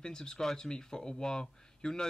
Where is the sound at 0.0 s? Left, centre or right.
Centre.